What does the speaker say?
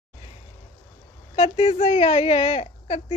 कति सही आई है, कति।